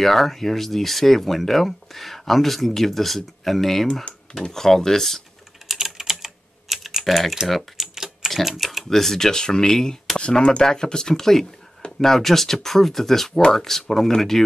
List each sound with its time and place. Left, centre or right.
0.0 s speech: centre
5.7 s typing: centre
7.0 s speech: centre
7.7 s typing: centre
8.3 s speech: centre
10.1 s speech: left